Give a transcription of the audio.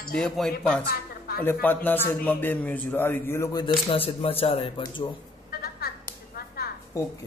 2.5, એટલે 5ના છેદમાં 2 mu zero આવી ગયું. એ લોકોએ 10ના છેદમાં 4 આપ્યા. જો, ઓકે.